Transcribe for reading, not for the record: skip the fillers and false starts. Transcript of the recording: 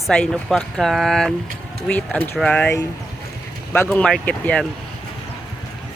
Sa Inupakan, wet and dry. Bagong market yan.